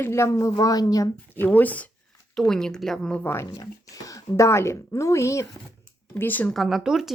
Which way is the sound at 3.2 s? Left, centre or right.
Left.